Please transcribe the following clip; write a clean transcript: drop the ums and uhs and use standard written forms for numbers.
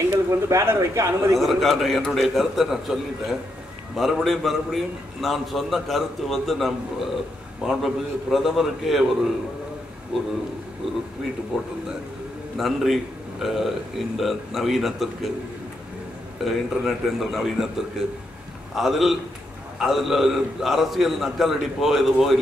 எங்களுக்கு வந்து பேனர் வைக்க அனுமதி. அதற்கான என்னுடைய கருத்தை நான் சொல்லிட்டேன். மறுபடியும் மறுபடியும் நான் சொன்ன கருத்து வந்து நான் மாண்புமிகு பிரதமருக்கே ஒரு ஒரு ஒரு ட்வீட்டு போட்டிருந்தேன். நன்றி இந்த நவீனத்திற்கு, இன்டர்நெட் என்ற நவீனத்திற்கு. அதில் அரசியல் நக்கலடிப்போ எதுவோ.